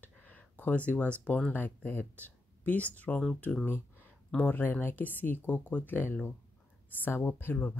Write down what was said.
'Cause he was born like that. Be strong, Tumi. Morena ke seikokotlelo sa bophelo.